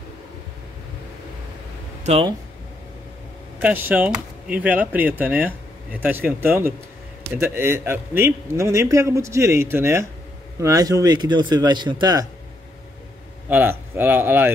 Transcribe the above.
Então, caixão em vela preta, né? Ele tá esquentando. Ele nem pega muito direito, né? Mas vamos ver aqui de você vai esquentar. Olha lá, olha lá, olha lá.